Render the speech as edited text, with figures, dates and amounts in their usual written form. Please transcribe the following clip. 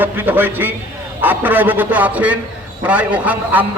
একত্রিত হয়েছি। আপনারা অবগত আছেন, প্রায় ওখান আমরা।